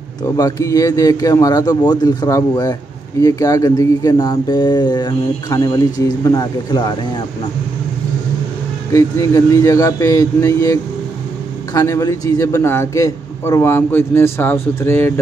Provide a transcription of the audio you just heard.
तो बाकी ये देख के हमारा तो बहुत दिल ख़राब हुआ है कि ये क्या गंदगी के नाम पे हमें खाने वाली चीज़ बना के खिला रहे हैं अपना, कि इतनी गंदी जगह पे इतने ये खाने वाली चीज़ें बना के और अवाम को इतने साफ़ सुथरे।